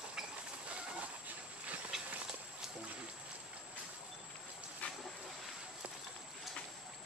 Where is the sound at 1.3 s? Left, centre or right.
Right.